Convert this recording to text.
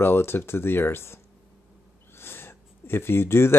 Relative to the Earth. If you do